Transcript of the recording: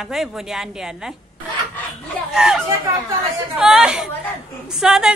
है भोलि आन्टीहरूलाई। सधैँ।